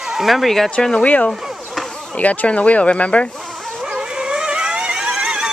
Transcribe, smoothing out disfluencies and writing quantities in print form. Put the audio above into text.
Remember, you gotta turn the wheel. You gotta turn the wheel, remember?